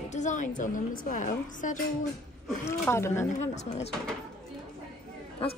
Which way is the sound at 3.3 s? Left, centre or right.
Left.